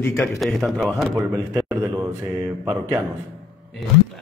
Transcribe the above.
Indica que ustedes están trabajando por el bienestar de los parroquianos. Claro.